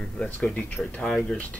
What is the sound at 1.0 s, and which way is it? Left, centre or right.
Speech, centre.